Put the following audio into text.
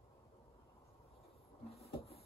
(no speech)